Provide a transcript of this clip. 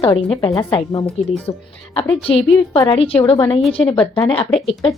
તળીને પહેલાં સાઈડમાં મૂકી દઈશું. આપણે જે બી ફરાળી ચેવડો બનાવીએ છીએ ને, બધાને આપણે એક જ.